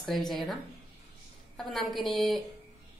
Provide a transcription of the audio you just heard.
Subscribe ചെയ്യണം. അപ്പം നമുക്കിനി